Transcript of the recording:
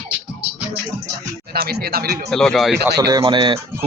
Hello guys, আসলে মানে।